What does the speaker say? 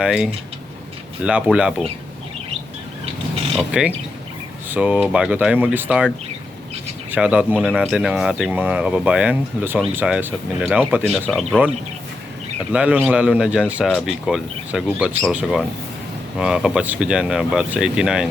Ay Lapu-Lapu. Okay? So bago tayo mag-start, shoutout muna natin ang ating mga kababayan, Luzon, Visayas at Mindanao, pati na sa abroad. At lalong-lalo na dyan sa Bicol, sa Gubat, Sorsogon. Mga kabats ko dyan, batch 89.